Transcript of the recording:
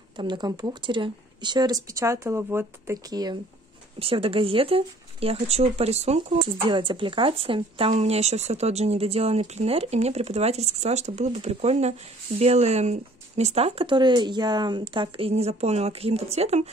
Там на компьютере. Еще я распечатала вот такие псевдогазеты. Я хочу по рисунку сделать аппликации. Там у меня еще все тот же недоделанный пленэр, и мне преподаватель сказал, что было бы прикольно белые места, которые я так и не заполнила каким-то цветом,